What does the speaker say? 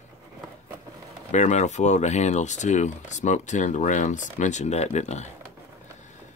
Bare metal foil the handles too. Smoke tinted the rims. Mentioned that, didn't I?